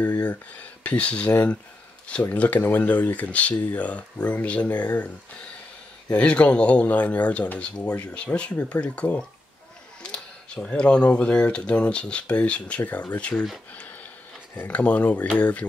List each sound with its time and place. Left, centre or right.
0.0 s speech: left
2.3 s speech: centre
14.7 s speech: centre